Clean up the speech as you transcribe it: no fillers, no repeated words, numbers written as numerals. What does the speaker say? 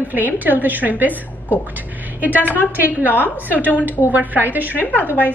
Flame till the shrimp is cooked. It does not take long, so don't over fry the shrimp, otherwise